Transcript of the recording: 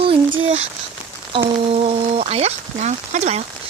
이제 아니다, 그냥 하지 마요.